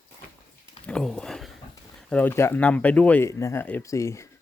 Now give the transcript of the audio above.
โอ้ เราจะนำไปด้วยนะฮะ FC